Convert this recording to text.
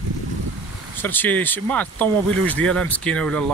شرت شي ما الطوموبيل واش ديالها مسكينه ولا.